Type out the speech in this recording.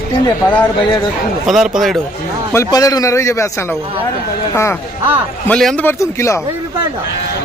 16, 17 వస్తుంది. 16, 17. మళ్ళీ 17.5 చెప్పేస్తాను. మళ్ళీ ఎంత పడుతుంది కిలో?